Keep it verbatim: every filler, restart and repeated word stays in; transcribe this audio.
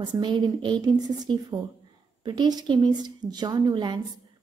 Was made in eighteen sixty-four. British chemist John Newlands.